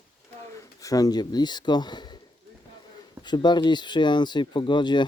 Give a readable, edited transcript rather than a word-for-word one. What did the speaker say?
Wszędzie blisko. Przy bardziej sprzyjającej pogodzie.